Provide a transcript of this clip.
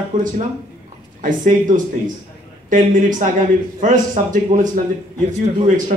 করেছিলাম। I said those things. 10 minutes আগে আমি ফার্স্ট সাবজেক্ট বলেছিলাম যে if you do extra.